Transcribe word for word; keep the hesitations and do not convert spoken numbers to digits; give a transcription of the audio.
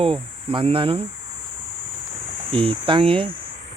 만나는 이 땅의.